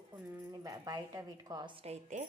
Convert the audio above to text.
ఉంది బయట వీటి కాస్ట్ అయితే.